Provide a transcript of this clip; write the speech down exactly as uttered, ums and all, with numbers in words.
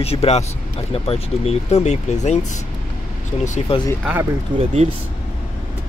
De braço aqui na parte do meio também presentes. Só não sei fazer a abertura deles.